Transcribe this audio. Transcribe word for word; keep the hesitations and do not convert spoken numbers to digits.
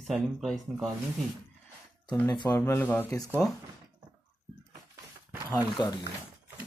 Selling price निकालनी थी तो हमने फार्मूला लगा के इसको हल कर लिया।